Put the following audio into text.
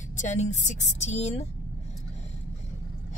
Turning 16.